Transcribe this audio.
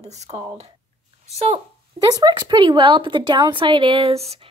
This is called. So this works pretty well, but the downside is